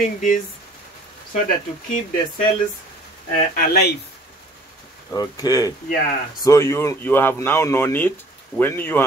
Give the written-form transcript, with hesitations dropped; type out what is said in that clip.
Doing this so that to keep the cells alive. Okay. Yeah. So you have now known it. When you